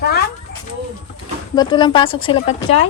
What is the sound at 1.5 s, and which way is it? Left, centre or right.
Speech, centre.